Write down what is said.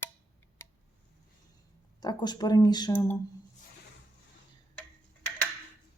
Також перемішуємо.